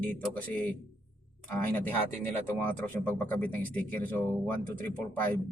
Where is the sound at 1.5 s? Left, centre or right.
Centre.